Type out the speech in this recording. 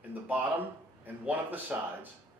In the bottom and one of the sides,